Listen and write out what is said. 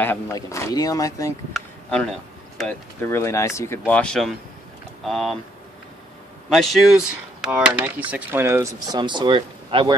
I have them like in medium, I think. I don't know, but they're really nice. You could wash them. My shoes are Nike 6.0s of some sort. I wear